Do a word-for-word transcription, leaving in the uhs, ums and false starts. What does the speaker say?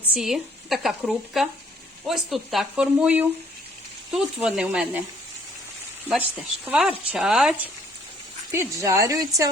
Ці, така крупка. Ось тут так формую. Тут вони в мене, бачите, шкварчать, піджарюються.